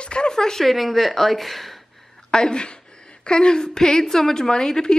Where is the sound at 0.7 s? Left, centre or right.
Centre.